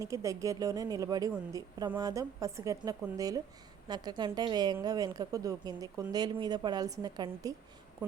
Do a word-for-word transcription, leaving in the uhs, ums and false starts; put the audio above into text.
దగ్గర్లోనే నిలబడి వుంది. ప్రమాదం పసిగట్టిన కుందేలు నక్కకంటే వేగంగా వెనుకకు దూకింది. కుందేలు మీద పడాల్సిన కంటి.